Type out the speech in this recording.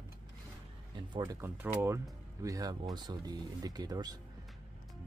And for the control, we have also the indicators.